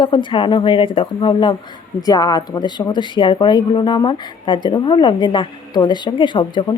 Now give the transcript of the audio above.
যখন ছাড়ানো হয়ে গেছে তখন ভাবলাম যা, তোমাদের সঙ্গে তো শেয়ার করাই হলো না আমার, তার জন্য ভাবলাম যে না, তোমাদের সঙ্গে সব যখন।